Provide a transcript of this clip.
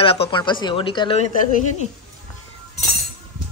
બાપા પણ પછી ઓડી કર લેવાની તાર હોય છે ને.